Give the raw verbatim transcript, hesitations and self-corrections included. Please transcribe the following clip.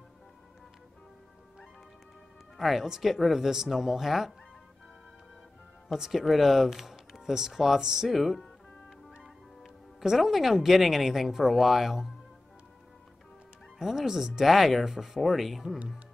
Alright, let's get rid of this normal hat. Let's get rid of this cloth suit. Because I don't think I'm getting anything for a while. And then there's this dagger for forty. Hmm.